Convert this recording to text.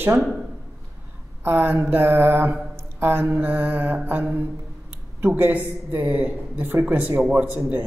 And to guess the frequency of words in the